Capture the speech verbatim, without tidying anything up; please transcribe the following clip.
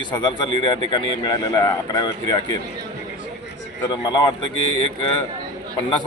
वीस हजारचा लीड या ठिकाणी मिळालेला आहे अकराव्या फेरी अखेर. तर मला वाटतं की एक पन्नास.